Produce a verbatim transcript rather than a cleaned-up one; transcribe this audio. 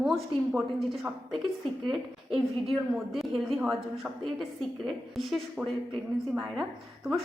Most important, যেটা সবথেকে secret এই ভিডিওর মধ্যে, হেলদি হওয়ার জন্য সবথেকে এটা সিক্রেট, বিশেষ করে প্রেগনেন্সি মায়েরা তোমরা।